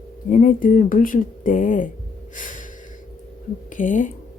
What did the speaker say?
얘네들 물 줄 때 이렇게.